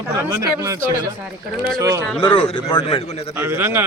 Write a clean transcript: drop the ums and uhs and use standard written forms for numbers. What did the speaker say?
అందరినీ అక్నాలెడ్జ్ చేయాలి. సో అందరూ డిపార్ట్మెంట్. ఆ విధంగా.